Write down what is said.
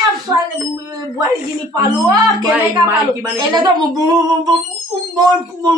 ছোৱালী বোৱাৰীজনী পালো অ, কেনেকা পালো। মাইকী মানুহ। এনেকে।